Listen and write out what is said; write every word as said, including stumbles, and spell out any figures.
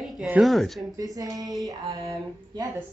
Good. Good. It's been busy. Um, yeah, there's.